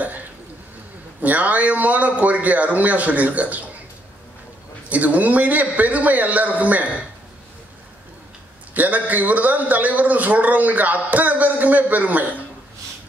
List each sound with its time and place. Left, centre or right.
1.2 s a man's voice: right
4.8 s a man's voice: right
8.7 s a man's voice: right